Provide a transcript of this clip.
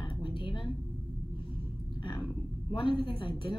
Windhaven. One of the things I didn't